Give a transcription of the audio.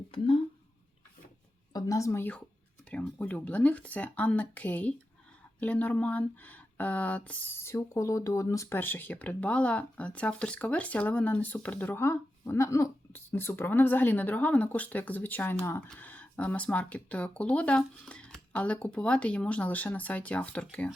Одна з моїх прям улюблених — це Анна Кей Ленорман. Цю колоду одну з перших я придбала. Це авторська версія, але вона не супер дорога. Вона, ну, не супер, вона взагалі не дорога, вона коштує як звичайна мас-маркет колода, але купувати її можна лише на сайті авторки.